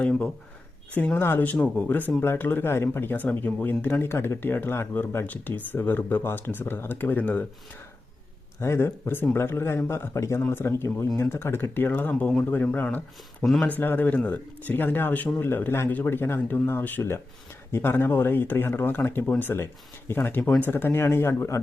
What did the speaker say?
പറയുമ്പോൾ, സി, നിങ്ങളൊന്ന് ആലോചിച്ച് നോക്കൂ. ഒരു സിമ്പിളായിട്ടുള്ളൊരു കാര്യം പഠിക്കാൻ ശ്രമിക്കുമ്പോൾ എന്തിനാണ് ഈ കടുകട്ടിയായിട്ടുള്ള adverb, adjectives, verb, past tense അതൊക്കെ വരുന്നത്? അതായത് ഒരു സിമ്പിളായിട്ടുള്ളൊരു കാര്യം പഠിക്കാൻ നമ്മൾ ശ്രമിക്കുമ്പോൾ ഇങ്ങനത്തെ കടുകട്ടിയുള്ള സംഭവം കൊണ്ട് വരുമ്പോഴാണ് ഒന്നും മനസ്സിലാകാതെ വരുന്നത്. ശരിക്കും അതിന്റെ ആവശ്യമൊന്നുമില്ല. ഒരു ലാംഗ്വേജ് പഠിക്കാൻ അതിന്റെ ഒന്നും ആവശ്യമില്ല. ഈ പറഞ്ഞ പോലെ ഈ 300ഓളം കണക്റ്റിംഗ് പോയിന്റ്സ് അല്ലേ, ഈ കണക്റ്റിംഗ് പോയിന്റ്സ് ഒക്കെ തന്നെയാണ് ഈ.